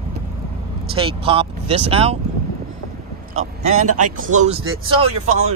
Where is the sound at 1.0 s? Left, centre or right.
Centre.